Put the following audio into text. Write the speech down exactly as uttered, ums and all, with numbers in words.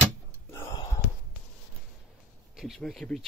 Keeps making me